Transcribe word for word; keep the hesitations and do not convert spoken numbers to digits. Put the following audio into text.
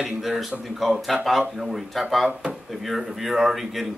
There's something called tap out, you know, where you tap out if you're if you're already getting.